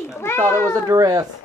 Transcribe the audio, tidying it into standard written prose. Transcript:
I thought it was a dress.